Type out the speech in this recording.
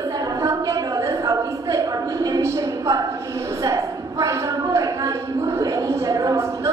Of healthcare dollars are wasted on inefficient record keeping process. For example, right now, if you go to any general hospital,